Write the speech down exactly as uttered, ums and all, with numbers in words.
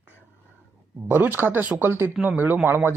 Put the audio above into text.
ભરૂચ ખાતે શુકલતીર્થનો મેળો માણવા.